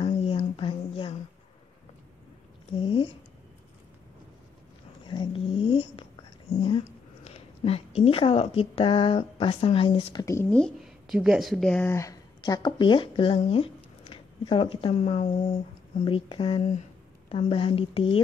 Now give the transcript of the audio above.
Yang panjang. Oke, ini lagi buka ringnya. Nah, ini kalau kita pasang hanya seperti ini juga sudah cakep ya gelangnya. Ini kalau kita mau memberikan tambahan detail.